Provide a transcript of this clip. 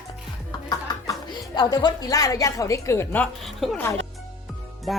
เอาแต่คนขี้ร้ายแล้วย่านเขาได้เกิดเนาะ ได้